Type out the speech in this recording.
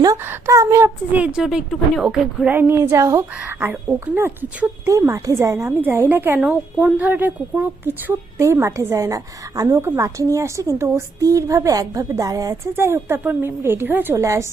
তো আমি ভাবছি যে এর জন্য একটুখানি ওকে ঘোরায় নিয়ে যাওয়া হোক। আর ওকে না কিছুতেই মাঠে যায় না, আমি জানি না কেন, ও কোন ধরনের কুকুর, ও কিছুতেই মাঠে যায় না। আমি ওকে মাঠে নিয়ে আসছি, কিন্তু ও স্থিরভাবে একভাবে দাঁড়ায় আছে। যাই হোক, তারপর মিম রেডি হয়ে চলে আসছে।